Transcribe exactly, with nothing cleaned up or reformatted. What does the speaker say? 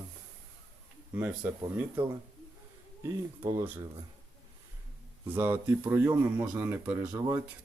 Ми все помітили і положили. За ті пройоми можна не переживати.